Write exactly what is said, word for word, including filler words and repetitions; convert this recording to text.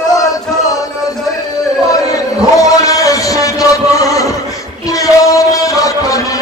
था नजर। घोड़े से जब गिरा मेरा।